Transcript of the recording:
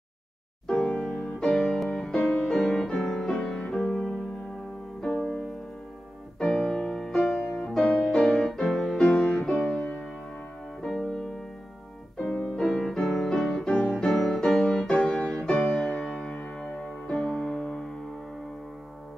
(no speech)